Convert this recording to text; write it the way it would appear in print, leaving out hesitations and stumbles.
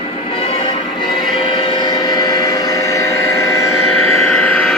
(no speech)